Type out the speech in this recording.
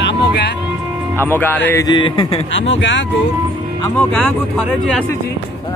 ଆମ ଗାଁ, ଆମ ଗାଁରେ ହେଇଛି। ଆମ ଗାଁକୁ ଥରେ ଯିଏ ଆସିଛି।